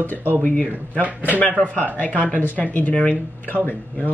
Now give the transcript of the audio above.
Over here. No, it's a matter of heart. I can't understand engineering coding, you know.